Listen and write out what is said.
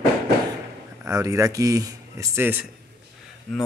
Abrir aquí, este es, no.